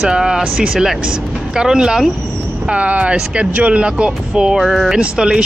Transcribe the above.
Sa CCLEX. Karon lang schedule nako for installation.